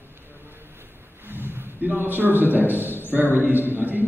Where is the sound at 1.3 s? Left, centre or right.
Right.